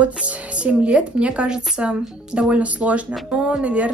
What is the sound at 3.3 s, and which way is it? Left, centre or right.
Speech, centre.